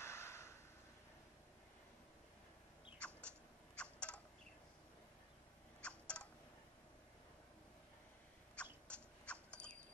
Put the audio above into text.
(no speech)